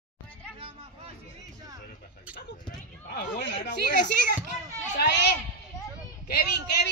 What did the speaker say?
Ah, buena, era buena. Sigue, sigue. Esa es. Kevin, Kevin.